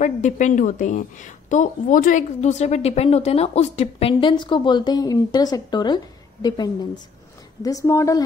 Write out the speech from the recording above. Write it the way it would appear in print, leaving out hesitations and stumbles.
पर डिपेंड होते हैं। तो वो जो एक दूसरे पर डिपेंड होते हैं ना, उस डिपेंडेंस को बोलते हैं intersectoral dependence. This model